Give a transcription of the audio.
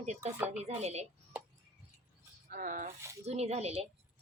ते तसं हे झालेलं आहे, जुनी झालेले.